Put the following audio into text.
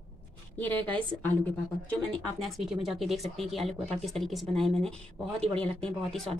ये रहे गाइस आलू के पापड़, जो मैंने आप नेक्स्ट वीडियो में जाके देख सकते हैं कि आलू के पापड़ किस तरीके से बनाए मैंने। बहुत ही बढ़िया लगते हैं, बहुत ही स्वादिष्ट।